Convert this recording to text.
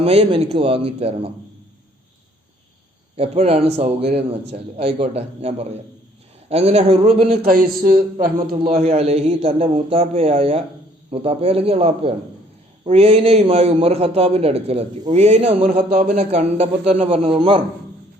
സമയം എനിക്ക് വാങ്ങിത്തരണം, എപ്പോഴാണ് സൗകര്യം എന്ന് വെച്ചാൽ. ആയിക്കോട്ടെ, ഞാൻ പറയാം. അങ്ങനെ ഹുറുബിൻ ഖൈസ് റഹ്മത്തുള്ളാഹി അലൈഹി തന്റെ മൂത്താപ്പ അല്ലെങ്കിൽ എളാപ്പയാണ്, ഉയൈനയുമായി ഉമർ ഖത്താബിന്റെ അടുക്കലെത്തി. ഉയൈന ഉമർ ഖത്താബിനെ കണ്ടപ്പോൾ തന്നെ പറഞ്ഞത്, ഉമർ,